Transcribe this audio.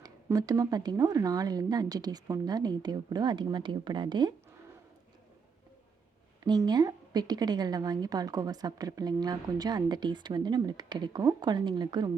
மொத்தமாக பார்த்திங்கன்னா ஒரு 4லேருந்து 5 டீஸ்பூன் தான் நெய் தேவைப்படும், அதிகமாக தேவைப்படாது. நீங்கள் பெட்டி கடைகளில் வாங்கி பால்கோவா சாப்பிட்ருப்ப இல்லைங்களா, கொஞ்சம் அந்த டேஸ்ட் வந்து நம்மளுக்கு கிடைக்கும். குழந்தைங்களுக்கு ரொம்ப.